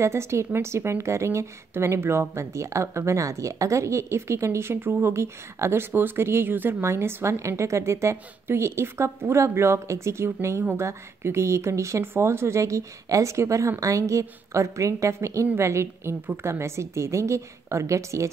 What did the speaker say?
ज़्यादा statements depend कर रही हैं, तो मैंने ब्लॉक बना दिया। अगर ये इफ़ की कंडीशन ट्रू होगी, अगर सपोज़ करिए यूज़र -1 एंटर कर देता है, तो ये इफ़ का पूरा ब्लॉक एग्जीक्यूट नहीं होगा क्योंकि ये कंडीशन फॉल्स हो जाएगी। एल्स के ऊपर हम आएंगे और प्रिंट एफ में इनवैलिड इनपुट का मैसेज दे देंगे और गेट CH।